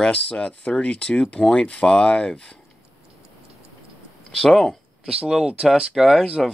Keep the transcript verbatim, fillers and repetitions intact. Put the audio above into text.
Rests at thirty-two point five. So, just a little test, guys, of